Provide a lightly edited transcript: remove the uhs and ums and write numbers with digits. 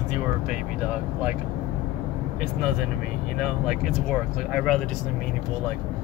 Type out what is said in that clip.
You were a baby, dog. Like, it's nothing to me, you know? Like, it's work. Like, I'd rather do something meaningful, like